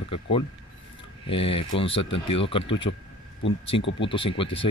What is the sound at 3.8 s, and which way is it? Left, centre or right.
Speech, left.